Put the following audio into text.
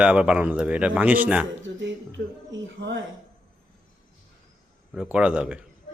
আবার বানানো যাবে, এটা ভাঙিস না। যদি একটু ই হয়। ওটা করা যাবে।